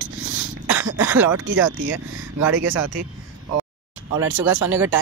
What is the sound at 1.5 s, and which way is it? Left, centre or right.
Speech, right.